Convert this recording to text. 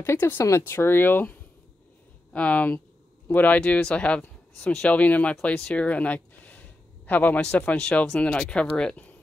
I picked up some material. What I do is I have some shelving in my place here, and I have all my stuff on shelves, and then I cover it.